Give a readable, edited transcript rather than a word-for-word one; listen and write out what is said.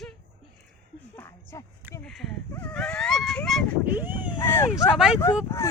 সবাই খুব।